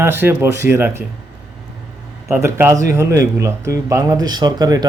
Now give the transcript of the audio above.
আসে বসিয়ে রাখে, তাদের কাজই হলো এগুলা। তো বাংলাদেশ সরকার এটা।